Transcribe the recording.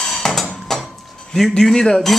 Do you need a